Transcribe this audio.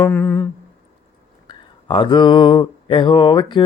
അത് യഹോവയ്ക്ക്.